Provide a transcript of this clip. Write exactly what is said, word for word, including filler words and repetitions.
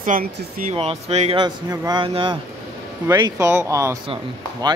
Awesome to see Las Vegas, Nevada. Way so awesome. Why?